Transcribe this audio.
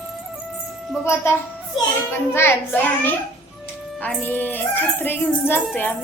बघू आता, तरी पण जायलोय आम्ही आणि छत्री घेऊन जातोय आम्ही.